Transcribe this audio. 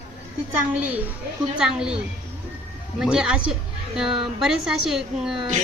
ती चांगली, खूप चांगली. म्हणजे असे बरेच असे.